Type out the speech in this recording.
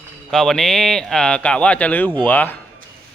ก็วันนี้กะว่าจะรื้อหัว